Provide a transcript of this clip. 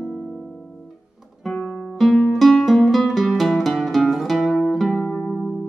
(no speech)